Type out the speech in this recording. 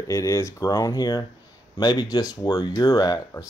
It is grown here. Maybe just where you're at or